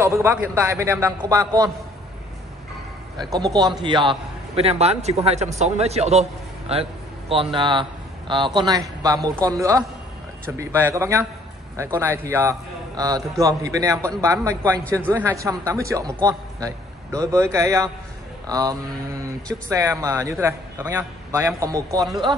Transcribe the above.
Với các bác, hiện tại bên em đang có 3 con. Đấy, có một con thì bên em bán chỉ có 260 mấy triệu thôi. Đấy, còn con này và một con nữa chuẩn bị về các bác nhá. Đấy, con này thì thường thường thì bên em vẫn bán loanh quanh trên dưới 280 triệu một con. Đấy, đối với cái chiếc xe mà như thế này các bác nhá. Và em còn một con nữa.